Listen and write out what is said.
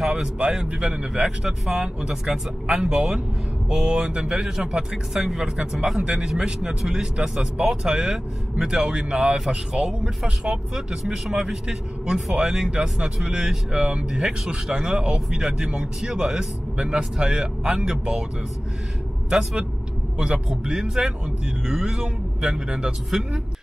Kabel ist bei und wir werden in eine Werkstatt fahren und das Ganze anbauen. Und dann werde ich euch noch ein paar Tricks zeigen, wie wir das Ganze machen, denn ich möchte natürlich, dass das Bauteil mit der Originalverschraubung mit verschraubt wird. Das ist mir schon mal wichtig. Und vor allen Dingen, dass natürlich die Heckstoßstange auch wieder demontierbar ist, wenn das Teil angebaut ist. Das wird unser Problem sein und die Lösung werden wir dann dazu finden.